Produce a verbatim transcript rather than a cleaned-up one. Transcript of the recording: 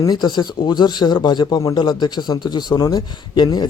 यांनी तसेच ओझर शहर भाजपा मंडल अध्यक्ष संतोजी सोनवणे यांनी.